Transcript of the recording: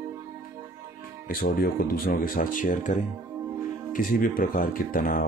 इस ऑडियो को दूसरों के साथ शेयर करें। किसी भी प्रकार की तनाव।